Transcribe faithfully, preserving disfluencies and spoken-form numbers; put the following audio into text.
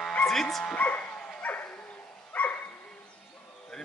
Zit.